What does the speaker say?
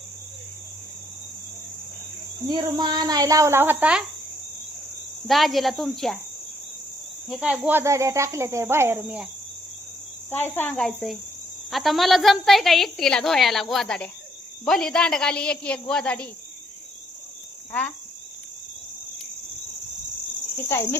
निर्माण आहे लावला होता दाजीला तुमच्या. हे काय गोदाड्या टाकल्या ते बाहेर. मी काय सांगायचंय आता, मला जमतंय का एकटीला धोयाला गोदाड्या? भली दांडगाली एक एक गोदाडी. हा, हे काय मी.